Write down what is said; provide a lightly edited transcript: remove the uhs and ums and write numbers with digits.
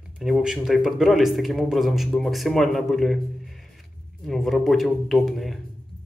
Они, в общем-то, и подбирались таким образом, чтобы максимально были, ну, в работе удобные.